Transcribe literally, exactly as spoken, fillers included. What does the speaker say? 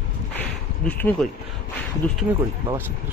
দুষ্টুমি করি, দুষ্টুমি করি বাবার সাথে।